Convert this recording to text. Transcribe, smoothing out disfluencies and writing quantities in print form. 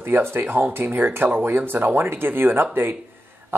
The Upstate Home Team here at Keller Williams, and I wanted to give you an update.